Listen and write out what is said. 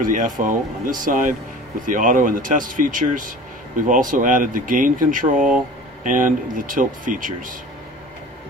The FO on this side with the auto and the test features. We've also added the gain control and the tilt features.